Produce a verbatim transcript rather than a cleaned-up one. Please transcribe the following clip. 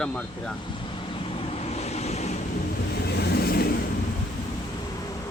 ಮಾಡ್ತೀರಾ?